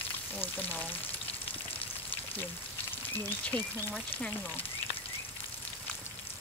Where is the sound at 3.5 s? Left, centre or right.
Left.